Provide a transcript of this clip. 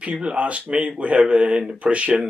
People ask me, we have an impression.